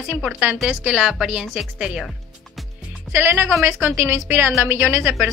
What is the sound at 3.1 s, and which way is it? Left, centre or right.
A woman's voice, right.